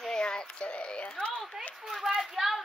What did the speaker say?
No, thanks for.